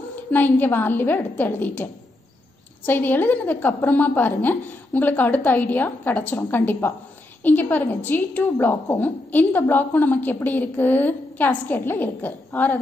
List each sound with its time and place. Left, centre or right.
0.1 s a woman's voice: left